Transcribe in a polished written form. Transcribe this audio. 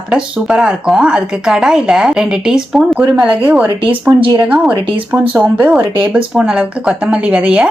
சூப்பரா இருக்கும். அதுக்கு கடாயில 2 டீஸ்பூன் குருமிளகு, 1 டீஸ்பூன் ஜீரகம், 1 டீஸ்பூன் சோம்பு, 1 டேபிள் ஸ்பூன் அளவுக்கு கொத்தமல்லி விதைய.